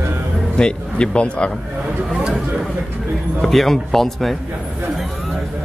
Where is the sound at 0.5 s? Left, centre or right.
Centre.